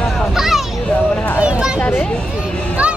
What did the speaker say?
Is that it?